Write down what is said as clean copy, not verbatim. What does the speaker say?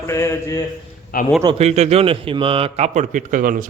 આપણે જે આ મોટો ફિલ્ટર થયો ને, એમાં કાપડ ફિટ કરવાનું છે.